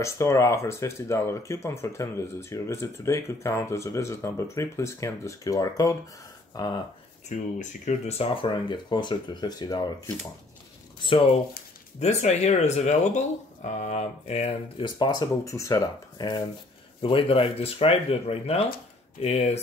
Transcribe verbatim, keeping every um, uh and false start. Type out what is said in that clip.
Store offers fifty dollar coupon for ten visits. Your visit today could count as a visit number three. Please scan this Q R code uh, to secure this offer and get closer to fifty dollar coupon. So this right here is available uh, and is possible to set up. And the way that I've described it right now is